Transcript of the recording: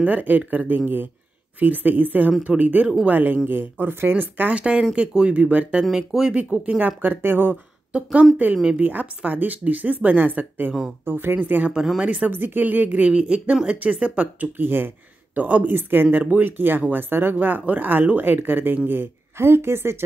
अंदर ऐड कर देंगे। फिर से इसे हम थोड़ी देर उबालेंगे। और friends, cast iron के कोई भी बर्तन में कोई भी कुकिंग आप करते हो तो कम तेल में भी आप स्वादिष्ट डिशेस बना सकते हो। तो फ्रेंड्स, यहाँ पर हमारी सब्जी के लिए ग्रेवी एकदम अच्छे से पक चुकी है। तो अब इसके अंदर बॉईल किया हुआ सरगवा और आलू ऐड कर देंगे। हल्के से।